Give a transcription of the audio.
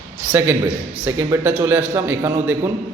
Second বেডটা চলে আসলাম। এখানেও দেখুন।